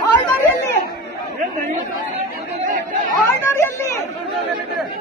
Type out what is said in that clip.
Order ಎಲ್ಲಿ? Order ಎಲ್ಲಿ?